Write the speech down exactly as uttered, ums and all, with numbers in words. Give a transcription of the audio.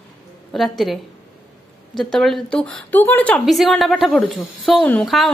ରାତିରେ ଯେତେବେଳେ ତୁ ତୁ କ'ଣ ଚବିଶ ଘଣ୍ଟା ପାଠ ପଢୁଛୁ? ଶୋଉନୁ, ଖାଉନୁ।